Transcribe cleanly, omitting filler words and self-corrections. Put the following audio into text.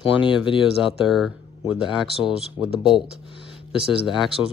Plenty of videos out there with the axles with the bolt. This is the axles.